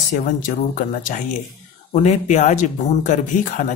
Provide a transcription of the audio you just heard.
Seven जरूर करना चाहिए। उन्हें प्याज भून कर भी खाना।